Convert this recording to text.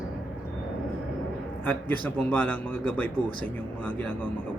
At Diyos na po ang bahalang magagabay po sa inyong mga ginagawa, mga.